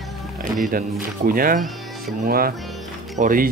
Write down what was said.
Nah, ini dan bukunya semua.